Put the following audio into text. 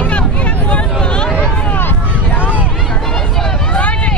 You have more ball?